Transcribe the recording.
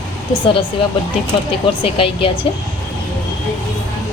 તો સરસ એવા બધી ફરતી કોર શેકાઈ ગયા છે.